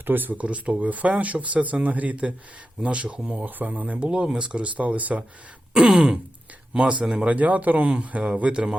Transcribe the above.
Хтось використовує фен, щоб все це нагріти. В наших умовах фена не було. Ми скористалися масляним радіатором, витримали.